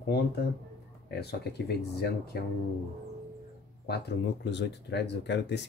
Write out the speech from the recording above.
Conta, só que aqui vem dizendo que é um 4 núcleos, 8 threads. Eu quero ter